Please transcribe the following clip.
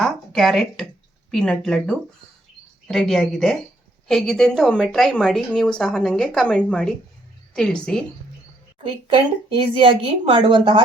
Carrot peanut laddu ರೆಡಿಯಾಗಿದೆ. ಹೇಗಿದೆ ಅಂತ ಒಮ್ಮೆ ಟ್ರೈ ಮಾಡಿ, ನೀವು ಸಹ ನನಗೆ ಕಮೆಂಟ್ ಮಾಡಿ ತಿಳಿಸಿ. ಕ್ವಿಕ್ ಅಂಡ್ ಈಸಿಯಾಗಿ ಮಾಡುವಂತಹ.